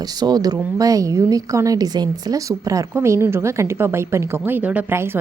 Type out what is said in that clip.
So இது ரொம்ப யூனிக்கான டிசைன்ஸில் சூப்பராக இருக்கும். வேணுன்றவங்க கண்டிப்பாக பை பண்ணிக்கோங்க. இதோட ப்ரைஸ்.